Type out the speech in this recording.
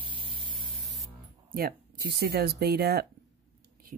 Yep. Do you see those beat up? You